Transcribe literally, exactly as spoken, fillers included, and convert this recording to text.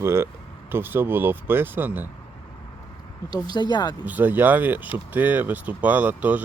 То все було вписане Ну, то в заяві. В заяві, щоб ти виступала теж.